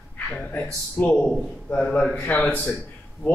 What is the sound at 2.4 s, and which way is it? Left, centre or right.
Speech, centre.